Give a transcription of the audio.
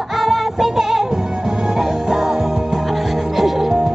合わせて。